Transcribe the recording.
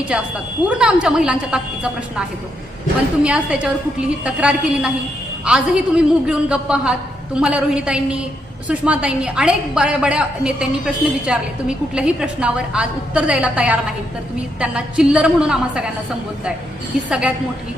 असतात. पूर्ण आमच्या महिलांच्या ताकदीचा प्रश्न आहे तो. पण तुम्ही आज त्याच्यावर कुठलीही तक्रार केली नाही. आजही तुम्ही मूग घेऊन गप्प आहात. तुम्हाला रोहिणीताईंनी, सुषमाताईंनी, अनेक बड्या बड्या नेत्यांनी प्रश्न विचारले, तुम्ही कुठल्याही प्रश्नावर आज उत्तर द्यायला तयार नाही, तर तुम्ही त्यांना चिल्लर म्हणून आम्हा सगळ्यांना संबोधताय. ही सगळ्यात मोठी.